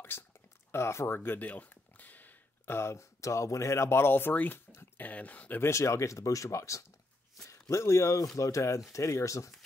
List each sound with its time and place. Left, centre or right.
0.1 s a sound: left
0.7 s speech: left
5.6 s speech: left